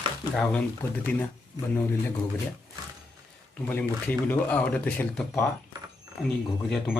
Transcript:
गावरान पद्धतीनं बनवलेल्या घोगऱ्या. तुम्हाला मोठे व्हिडिओ आवडत असेल तर पहा आणि घोगऱ्या तुम्हाला.